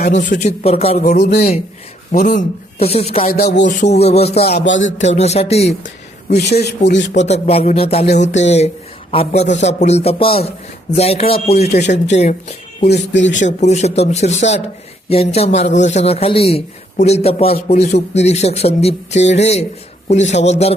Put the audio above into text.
अनुसूचित प्रकार घडू नये म्हणून तसेच कायदा व सुव्यवस्था अबाधित ठेवण्यासाठी विशेष पोलीस पथक मागविण्यात आले होते. अपघाताचा पुढील तपास जायखेडा पोलीस स्टेशनचे पोलीस निरीक्षक पुरुषोत्तम सिरसाट यांच्या मार्गदर्शनाखाली पुढील तपास पोलीस उपनिरीक्षक संदीप चेढे, पोलीस हवालदार.